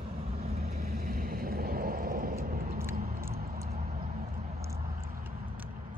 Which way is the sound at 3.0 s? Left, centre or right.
Right.